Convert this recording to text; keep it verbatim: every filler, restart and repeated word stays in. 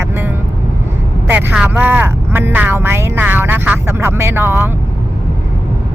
บหนึ่ง แต่ถามว่ามันหนาวไหมหนาวนะคะสำหรับแม่น้อง